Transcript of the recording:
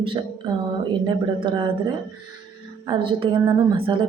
ನಿಮಿಷ ಎಣ್ಣೆ ಬಿಡೋ ಥರ ಆದರೆ ಅದ್ರ ಜೊತೆಗೆ ನಾನು ಮಸಾಲೆ.